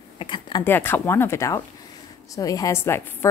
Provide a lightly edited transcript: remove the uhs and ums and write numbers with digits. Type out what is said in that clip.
Until I cut one of it out. So it has like